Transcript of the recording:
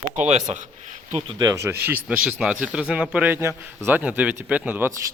По колесах тут іде вже 6 на 16 резина передня, задня 9,5 на 24.